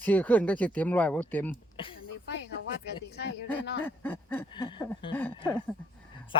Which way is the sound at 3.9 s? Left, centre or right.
Centre.